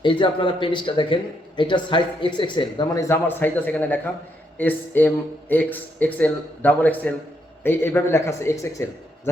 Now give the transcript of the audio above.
এই যে আপনারা পেনিসটা দেখেন, এটা সাইজ XXL, তার মানে জামার সাইজ আছে এখানে লেখা S M X XL XXL, এইভাবে লেখা আছে XXL।